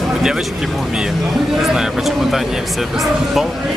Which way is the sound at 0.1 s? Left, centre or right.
Centre.